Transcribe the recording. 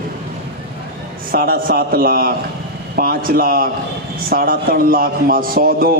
7.5 લાખ, 5 લાખ, 3.5 લાખમાં સોદો.